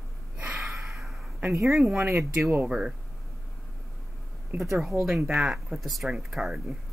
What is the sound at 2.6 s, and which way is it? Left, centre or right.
Speech, centre.